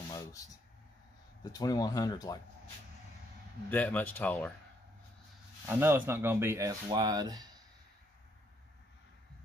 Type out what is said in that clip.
Almost. The 2100's like that much taller. I know it's not going to be as wide.